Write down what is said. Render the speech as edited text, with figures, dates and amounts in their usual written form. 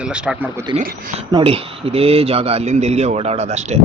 ಎಲ್ಲ ಸ್ಟಾರ್ಟ್ ಮಾಡ್ಕೋತೀನಿ. ನೋಡಿ, ಇದೇ ಜಾಗ, ಅಲ್ಲಿಂದ ಇಲ್ಲಿಗೆ ಓಡಾಡೋದಷ್ಟೇ.